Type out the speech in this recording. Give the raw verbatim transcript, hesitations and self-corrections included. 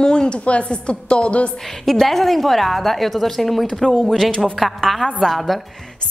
Muito fã, assisto todos. E dessa temporada eu tô torcendo muito pro Hugo. Gente, eu vou ficar arrasada.